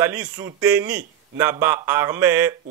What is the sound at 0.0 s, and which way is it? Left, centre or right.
A man's voice, centre.